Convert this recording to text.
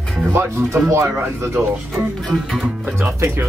It might just have to wire it under the door. I think it